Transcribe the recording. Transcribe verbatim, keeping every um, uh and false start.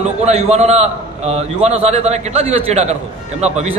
લોકોના યુવાનોના યુવાનો સાથે તમે કેટલા દિવસ ચેડા કરશો? એમના ભવિષ્ય.